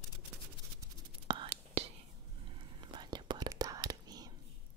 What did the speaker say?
Oggi voglio portarvi.